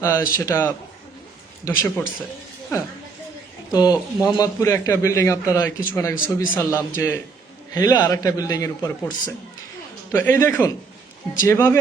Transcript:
সেটা ধসে পড়ছে। হ্যাঁ, তো মোহাম্মদপুরে একটা বিল্ডিং আপনারা কিছুক্ষণ আগে ছবি ছাড়লাম যে হেলে আর একটা বিল্ডিংয়ের উপরে পড়ছে। তো এই দেখুন যেভাবে।